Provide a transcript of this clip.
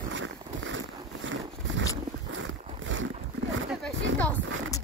Машин.